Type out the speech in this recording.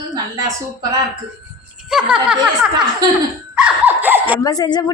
நல்லா சூப்பராக இருக்கு, நல்லா டேஸ்டா. நம்ம செஞ்ச.